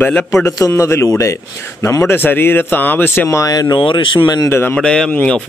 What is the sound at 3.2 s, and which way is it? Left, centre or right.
Speech, left.